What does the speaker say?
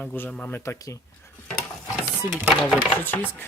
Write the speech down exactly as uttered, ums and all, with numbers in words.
Na górze mamy taki silikonowy przycisk.